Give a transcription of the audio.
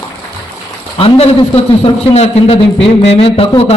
అందరిని తీసుకొచ్చి సురక్షితంగా కింద దింపి మేమేం తక్కువ.